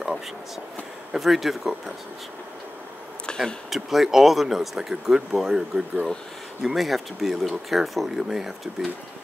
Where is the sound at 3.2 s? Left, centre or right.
Centre.